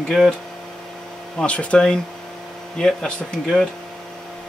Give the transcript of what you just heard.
Good. Minus 15. Yep, that's looking good.